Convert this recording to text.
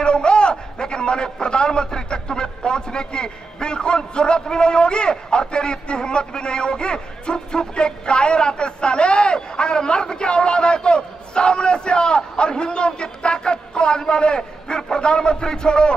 रहूंगा, लेकिन मैंने प्रधानमंत्री तक तुम्हें पहुंचने की बिल्कुल जरूरत भी नहीं होगी और तेरी इतनी हिम्मत भी नहीं होगी। छुप छुप के कायर आते साले, अगर मर्द की औलाद है तो सामने से आ और हिंदुओं की ताकत को आजमा ले। फिर प्रधानमंत्री छोड़ो।